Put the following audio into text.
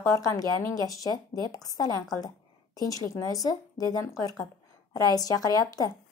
Orqamga mingashchi, deb qistalang qildi. Tinchlikmi o'zi? Dedim qo'rqib. Rais chaqiryapti.